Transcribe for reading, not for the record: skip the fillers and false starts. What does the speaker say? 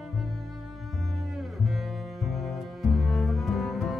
(no speech)